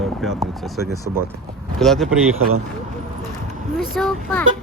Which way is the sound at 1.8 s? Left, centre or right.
Centre.